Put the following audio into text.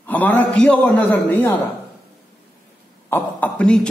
हमारा किया हुआ नजर नहीं आ रहा। अब अपनी।